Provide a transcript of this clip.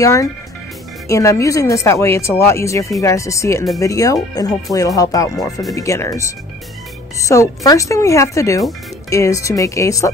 Yarn. And I'm using this that way it's a lot easier for you guys to see it in the video, and hopefully it'll help out more for the beginners. So first thing we have to do is to make a slip